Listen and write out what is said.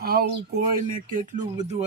આવું કોઈને કેટલું બધું.